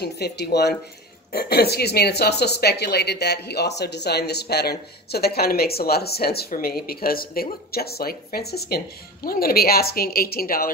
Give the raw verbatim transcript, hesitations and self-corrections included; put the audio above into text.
fifty-one. Excuse me, and it's also speculated that he also designed this pattern, so that kind of makes a lot of sense for me because they look just like Franciscan. And I'm gonna be asking eighteen dollars.